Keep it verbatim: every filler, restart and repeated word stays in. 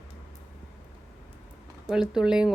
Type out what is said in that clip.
വെളുത്തുള്ളിയും.